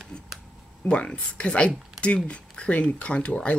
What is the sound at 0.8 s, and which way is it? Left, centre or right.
Speech, left.